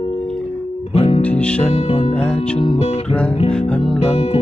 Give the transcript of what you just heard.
วันที่ฉันอ่อนแอจนหมดแรงหันหลังก็